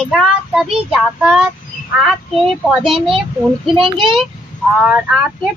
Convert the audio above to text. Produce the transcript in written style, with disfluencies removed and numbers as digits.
तभी जाकर आपके पौधे में फूल खिलेंगे और आपके।